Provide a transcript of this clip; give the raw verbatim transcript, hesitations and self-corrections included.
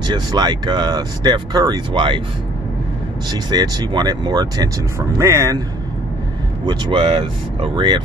Just like uh, Steph Curry's wife, she said she wanted more attention from men, which was a red